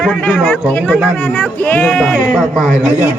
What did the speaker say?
ข้นเรื่องราวของทางด้านต่างๆมากมายหลายอย่าง